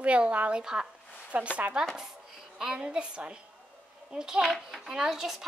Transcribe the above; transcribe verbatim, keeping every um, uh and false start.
Real lollipop from Starbucks, and this one. Okay, and I'll just